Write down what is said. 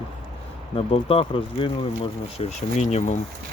На болтах роздвинули, можна ширше. Мінімум.